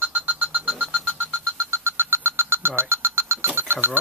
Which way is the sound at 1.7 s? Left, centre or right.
Right.